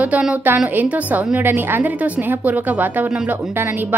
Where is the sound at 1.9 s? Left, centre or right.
Right.